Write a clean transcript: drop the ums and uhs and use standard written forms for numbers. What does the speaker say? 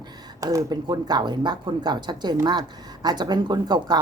เออเป็นคนเก่าเห็นปะคนเก่าชัดเจนมาก อาจจะเป็นคนเก่าๆ